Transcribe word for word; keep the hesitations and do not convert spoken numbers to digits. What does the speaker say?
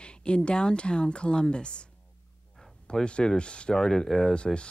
In downtown Columbus. Players Theater started as a